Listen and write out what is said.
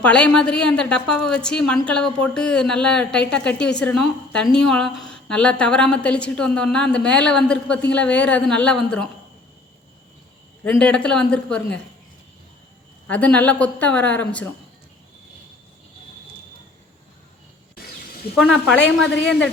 பழைய மாதிரியே அந்த டப்பாவை வச்சு மண்கலவை போட்டு நல்லா டைட்டாக கட்டி வச்சிடணும். தண்ணியும் நல்லா தவறாமல் தெளிச்சுக்கிட்டு வந்தோம்னா அந்த மேலே வந்திருக்கு பார்த்தீங்களா வேறு, அது நல்லா வந்துடும். ரெண்டு இடத்துல வந்திருக்கு பாருங்க, அது நல்லா கொத்தாக வர ஆரம்பிச்சிடும். இப்போ நான் பழைய மாதிரியே இந்த